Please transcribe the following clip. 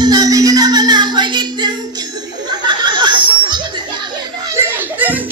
ꯄꯤꯒꯗꯕꯅ ꯑꯩꯈꯣꯏꯒꯤ ꯇꯤꯝ꯫